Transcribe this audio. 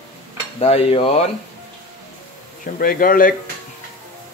Dayon. Siyempre, garlic.